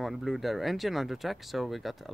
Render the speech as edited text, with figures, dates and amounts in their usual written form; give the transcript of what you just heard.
One BlueDare engine on the track, so we got a